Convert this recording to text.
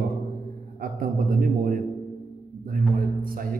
A tampa da memória sai.